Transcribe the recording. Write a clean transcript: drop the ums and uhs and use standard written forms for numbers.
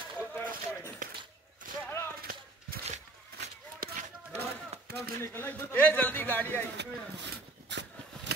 ए जल्दी गाड़ी आई।